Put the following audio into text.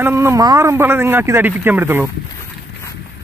ഞാനൊന്ന് മാറുമ്പോഴേ നിങ്ങൾക്ക് ഇത് അടിപ്പിക്കാൻ പറ്റത്തുള്ളൂ.